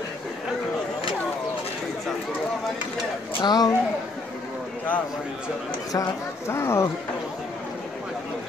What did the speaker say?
Ciao. Ciao. Ciao.